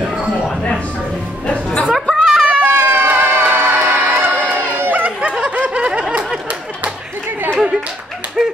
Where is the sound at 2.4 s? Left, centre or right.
Right.